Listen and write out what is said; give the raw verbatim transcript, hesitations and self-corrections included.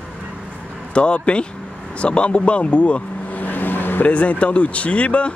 Top, hein? Só bambu bambu, ó. Presentão do Tiba.